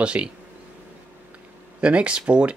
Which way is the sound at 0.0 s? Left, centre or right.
Right.